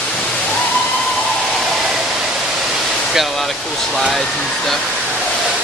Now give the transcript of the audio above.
Got a lot of cool slides and stuff.